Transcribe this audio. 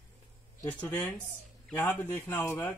Students, यहाँ पे देखना होगा।